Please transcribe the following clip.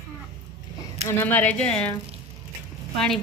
અને અમારે જો પાણી.